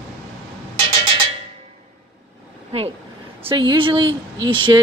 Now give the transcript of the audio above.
Hey, so usually you should